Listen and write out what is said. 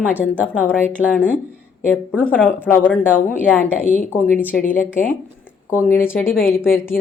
Magenta flower ആയിട്ടുള്ളതാണ്. എപ്പോഴും flower ഉണ്ടാവും ഈ കൊങ്ങിണി ചെടിയിലൊക്കെ. കൊങ്ങിണി ചെടി വേലിപ്പരുത്തി.